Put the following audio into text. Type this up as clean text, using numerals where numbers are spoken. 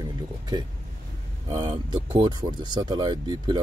Look okay. The code for the satellite B pillar.